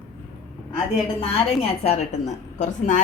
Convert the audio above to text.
ആദ്യമായിട്ട് നാരങ്ങ അച്ചാറിട്ടുന്ന് കുറച്ച്.